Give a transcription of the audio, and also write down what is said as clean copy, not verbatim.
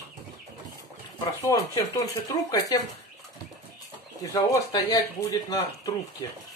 Просовываем. Чем тоньше трубка, тем тяжело стоять будет на трубке.